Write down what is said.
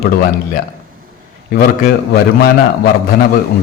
പെടുവാനില്ല. ഇവർക്ക് വരുമാന വർധനവ്.